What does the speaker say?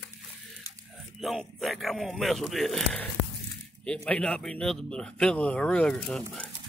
Don't think I'm gonna mess with it. It may not be nothing but a pillow or a rug or something.